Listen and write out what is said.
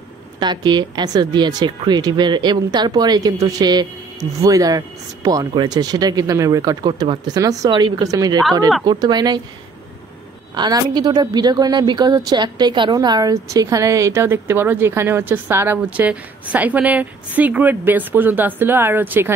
তাকে অ্যাসেস দিয়েছে ক্রিয়েটিভের, এবং তারপরে কিন্তু সে ওয়েদার স্পন করেছে। সেটা কিন্তু আমি রেকর্ড করতে পারতেছি না, সরি, because আমি রেকর্ড করতে পারি নাই। আর আমি কিন্তু ওটা ভিডিও করি না because হচ্ছে একটাই কারণ। আর হচ্ছে এখানে এটাও দেখতে পারো যে এখানে হচ্ছে সারা হচ্ছে সাইফানের সিক্রেট বেস পর্যন্ত আসছিল, আর হচ্ছে এখানে।